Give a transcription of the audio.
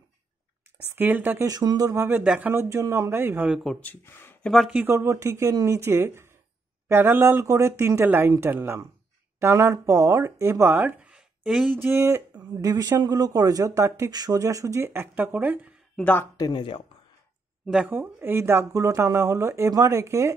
স্কেলটাকে সুন্দরভাবে দেখানোর জন্য আমরা এইভাবে করছি। এবার কি করব, ঠিক এর নিচে প্যারালাল করে তিনটে লাইন টানলাম। টানার পর এবার এই যে ডিভিশনগুলো করেছো তার ঠিক সোজাসুজি একটা করে দাগ টেনে যাও। দেখো এই দাগগুলো টানা হলো। এবার একে